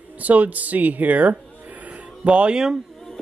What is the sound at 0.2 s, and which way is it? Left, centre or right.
Speech, right.